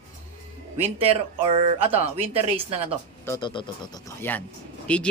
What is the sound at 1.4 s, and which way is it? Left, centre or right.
Speech, right.